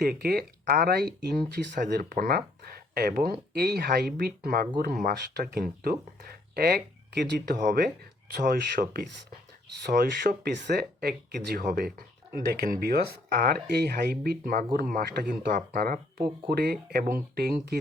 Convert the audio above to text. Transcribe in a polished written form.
থেকে 2.5 ইঞ্চি সাইজের পোনা এবং এই হাইব্রিড মাগুর মাছটা কিন্তু 1 কেজিতে হবে 600 পিস, 600 পিসে 1 কেজি হবে। দেখেন ভিউয়ার্স, আর এই হাইব্রিড মাগুর মাছটা কিন্তু আপনারা পুকুরে এবং ট্যাঙ্কি।